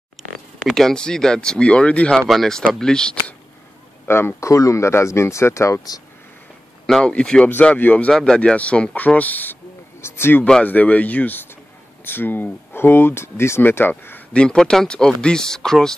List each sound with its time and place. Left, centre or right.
0.7 s speech: centre
2.2 s speech: centre
4.1 s speech: left
7.1 s speech: centre
8.1 s speech: centre
8.4 s speech: centre
10.4 s speech: centre
14.3 s speech: centre